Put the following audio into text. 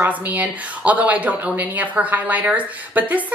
Draws me in, although I don't own any of her highlighters. But this